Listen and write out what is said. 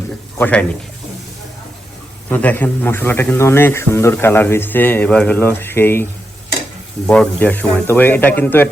কষায় নিক। তো দেখেন মশলাটা কিন্তু অনেক সুন্দর কালার হয়েছে। এবার হলো সেই বট দেওয়ার সময়। তবে এটা কিন্তু।